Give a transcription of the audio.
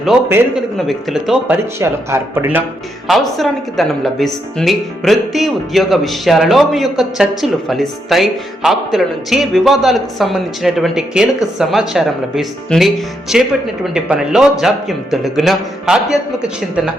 పేరు కలిగిన వ్యక్తులతో పరిచయాలు ఏర్పడిన అవసరానికి ధనం లభిస్తుంది. వృత్తి ఉద్యోగ విషయాలలో మీ యొక్క చర్చలు ఫలిస్తాయి. ఆప్తుల నుంచి వివాదాలకు సంబంధించినటువంటి కీలక సమాచారం లభిస్తుంది. చేపట్టినటువంటి పనుల్లో జాప్యం తొలగున. ఆధ్యాత్మిక చింతన.